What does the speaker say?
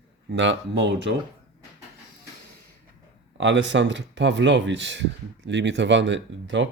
Na Mojo. Aleksandr Pawlowicz, limitowany do